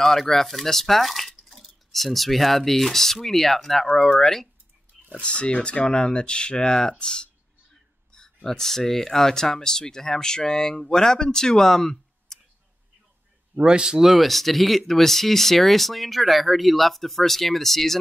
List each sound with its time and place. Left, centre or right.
0.0 s speech: centre
5.2 s speech: left
8.5 s speech: centre
13.6 s a man's voice: centre
14.1 s speech: centre